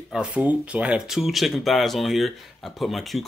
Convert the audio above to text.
Our food. So I have 2 chicken thighs on here. I put my cucumber.